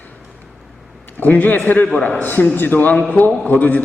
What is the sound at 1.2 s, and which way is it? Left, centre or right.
A man's voice, left.